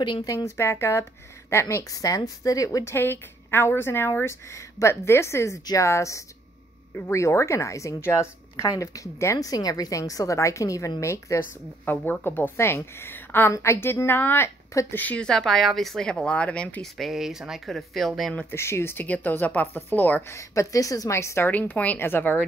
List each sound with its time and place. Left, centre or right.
0.2 s speech: left
0.5 s speech: left
1.9 s a woman's voice: left
2.8 s a woman's voice: left
8.5 s a woman's voice: left
11.3 s a woman's voice: left
13.5 s a woman's voice: left
14.7 s a woman's voice: left
15.1 s speech: centre
16.8 s speech: centre
18.5 s speech: left
19.0 s speech: left
20.2 s a woman's voice: left
21.5 s a woman's voice: left